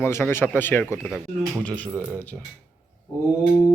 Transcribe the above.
তোমাদের সঙ্গে সবটা শেয়ার করতে থাকবো। পুজো শুরু হয়ে গেছে। ও।